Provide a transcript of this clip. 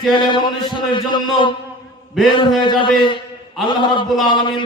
এলেম অন্বেষণের জন্য বের হয়ে যাবে, আল্লাহ রাব্বুল আলামিন।